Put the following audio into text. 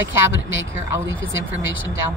A cabinet maker. I'll leave his information down.